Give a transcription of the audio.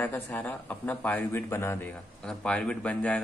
का सारा अपना पायरुवेट बना देगा। अगर पायरुवेट बन जाएगा।